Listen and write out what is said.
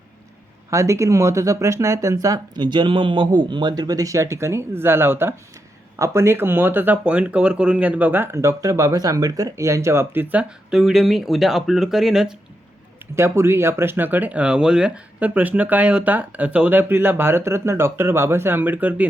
हा देखील महत्त्वाचा प्रश्न आहे. त्यांचा जन्म महू, मध्य प्रदेश या ठिकाणी झाला होता. आपण एक महत्त्वाचा पॉईंट कव्हर करून घ्या बघा डॉक्टर बाबासाहेब आंबेडकर यांच्या बाबतीतचा. तो व्हिडिओ मी उद्या अपलोड करीनच. त्यापूर्वी या प्रश्नाकडे वळूया. तर प्रश्न काय होता? 14 एप्रिलला भारतरत्न डॉक्टर बाबासाहेब आंबेडकर दिन.